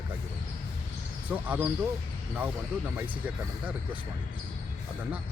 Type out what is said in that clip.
ಆಗಿರೋದು. ಸೊ ಅದೊಂದು ನಾವು ಬಂದು ನಮ್ಮ ICJ ಕಡೆಯಿಂದ ರಿಕ್ವೆಸ್ಟ್ ಮಾಡಿದ್ದೀವಿ ಅದನ್ನು.